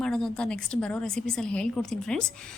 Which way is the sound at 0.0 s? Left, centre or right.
Centre.